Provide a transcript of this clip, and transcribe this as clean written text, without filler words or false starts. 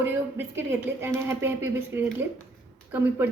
Oreo biscuit घेतलेत आणि happy happy biscuit घेतलेत. कमी पडतील.